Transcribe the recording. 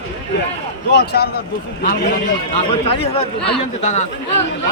2 4200, 4000।